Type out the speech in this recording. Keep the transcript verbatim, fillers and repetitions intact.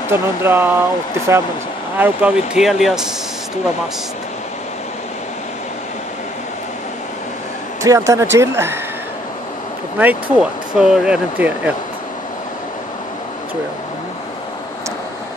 nittonhundraåttiofem eller så. Här uppe har vi Telias stora mast. Tre antenner till. Nej, två för N M T ett. Tror jag. Mm.